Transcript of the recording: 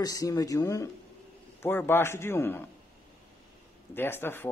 Por cima de um, por baixo de um, ó. Desta forma.